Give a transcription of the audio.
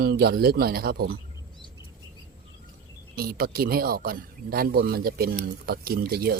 หย่อนลึกหน่อยนะครับผม นี่ปลากิมให้ออกก่อน ด้านบนมันจะเป็นปลากิมจะเยอะ